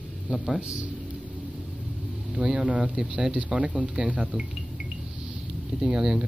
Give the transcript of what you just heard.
Lepas. Duanya nonaktif. Saya disconnect untuk yang satu. Jadi tinggal yang